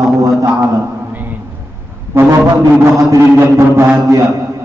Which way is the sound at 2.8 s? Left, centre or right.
Right.